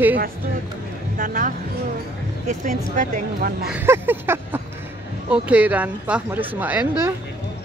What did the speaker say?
Weißt du, danach gehst du ins Bett irgendwann mal. Ja. Okay, dann machen wir das mal Ende.